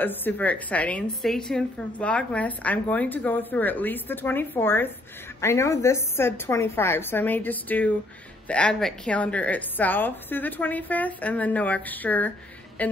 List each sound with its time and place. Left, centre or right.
0.0 s a woman's voice: centre